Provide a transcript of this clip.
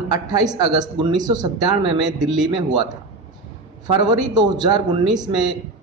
28 अगस्त 1997 में दिल्ली में हुआ था। फरवरी 2019 में।